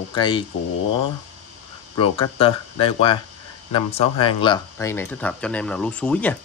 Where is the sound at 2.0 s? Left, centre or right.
Centre.